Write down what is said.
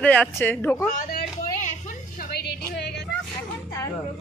যাচ্ছে, ঢোকো। খাওয়া দাওয়ার পরে এখন সবাই রেডি হয়ে গেছে। এখন তারপর।